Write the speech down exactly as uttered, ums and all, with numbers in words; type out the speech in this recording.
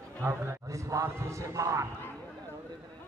अब इस बार फिर से बार।